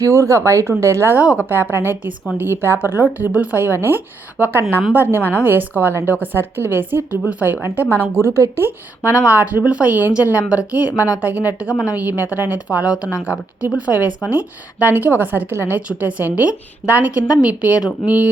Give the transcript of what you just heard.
ప్యూర్గా వైట్ ఉండేలాగా ఒక పేపర్ అనేది తీసుకోండి. ఈ పేపర్లో 555 అనే ఒక నంబర్ని మనం వేసుకోవాలండి. ఒక సర్కిల్ వేసి 555 అంటే మనం గురిపెట్టి మనం ఆ 555 ఏంజల్ నెంబర్కి మనం తగినట్టుగా మనం ఈ మెథడ్ అనేది ఫాలో అవుతున్నాం కాబట్టి 555 వేసుకొని దానికి ఒక సర్కిల్ అనేది చుట్టేసేయండి. దాని కింద మీ పేరు, మీ